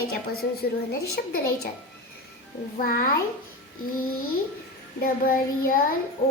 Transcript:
याच्यापासून सुरू होणारे शब्द लिहायच्यात. YELL.